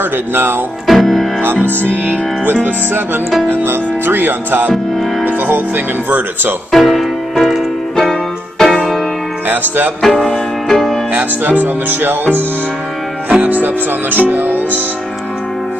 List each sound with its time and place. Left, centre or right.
0.3 s music: right
0.8 s music: centre
1.4 s music: right
3.4 s speech: right
6.0 s speech: right
6.7 s music: centre
9.5 s music: right
10.0 s music: centre
11.4 s speech: right
13.4 s speech: right